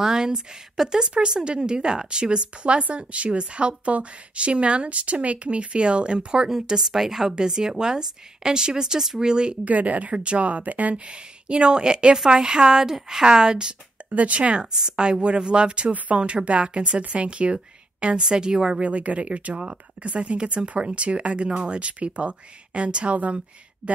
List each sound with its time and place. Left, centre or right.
0.0 s speech: centre
1.4 s speech: right
6.5 s speech: centre
7.2 s speech: right
9.7 s speech: right
10.1 s speech: right
11.4 s speech: right
12.7 s speech: centre
14.1 s speech: right
14.7 s speech: right
18.8 s speech: right
20.8 s speech: right